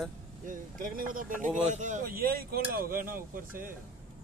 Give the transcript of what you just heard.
ये क्रैक नहीं होता, बिल्डिंग वो बस। तो ये ही खोला होगा ना ऊपर से।